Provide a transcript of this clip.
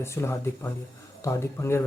এসেছিলো হার্দিক পান্ডিয়া। তো হার্দিক পান্ডিয়ার।